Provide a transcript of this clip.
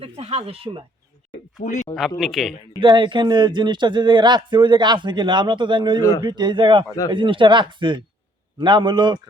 Police. আপনি কে? এখানে জিনিসটা যে জায়গায় রাখছে ওই জায়গায় আছে কিনা আমরা তো জানি, ওই বিট এই জায়গা এই জিনিসটা রাখছে, নাম হলো।